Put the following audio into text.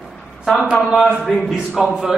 Some karmas bring discomfort.